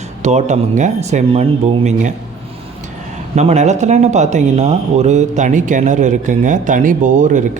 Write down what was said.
தோட்டமுங்க, செம்மண் பூமிங்க. நம்ம நிலத்துலன்னு பார்த்தீங்கன்னா ஒரு தனி கிணறு இருக்குங்க, தனி போர் இருக்குது.